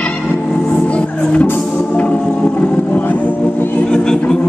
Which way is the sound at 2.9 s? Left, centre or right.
Left.